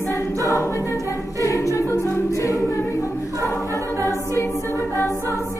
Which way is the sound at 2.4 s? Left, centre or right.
Left.